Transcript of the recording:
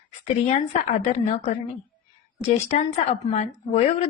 स्त्रियांचा आदर न करणे, ज्येष्ठांचा अपमान, वयोवृद्ध.